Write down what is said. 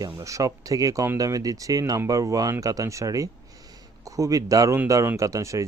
আমরা সব থেকে কম দামে দিচ্ছি নাম্বার 1 কাতান শাড়ি, খুবই দারুণ দারুণ কাতান শাড়ি।